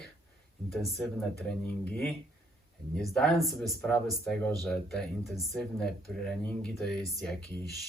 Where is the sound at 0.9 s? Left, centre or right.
Centre.